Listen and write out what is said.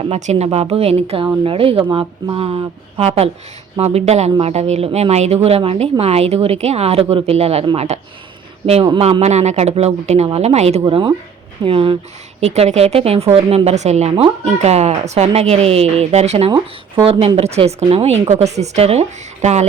మా చిన్న బాబు వెనుక ఉన్నాడు. ఇక మా మా పాపలు, మా బిడ్డలు అనమాట వీళ్ళు. మేము ఐదుగురం అండి. మా ఐదుగురికి ఆరుగురు పిల్లలు అనమాట. మేము మా అమ్మ నాన్న కడుపులో పుట్టిన వాళ్ళం ఐదుగురము. ఇక్కడికైతే మేము 4 మెంబర్స్ వెళ్ళాము. ఇంకా స్వర్ణగిరి దర్శనము 4 మెంబర్స్ చేసుకున్నాము. ఇంకొక సిస్టర్ రాలేదు.